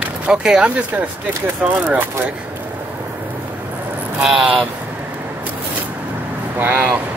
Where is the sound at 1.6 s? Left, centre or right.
Right.